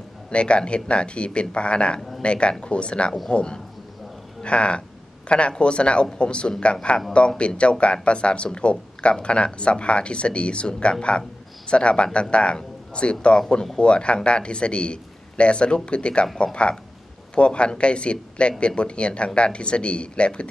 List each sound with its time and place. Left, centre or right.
0.3 s speech: left
2.0 s a sound: centre
2.2 s speech: left
17.4 s speech: left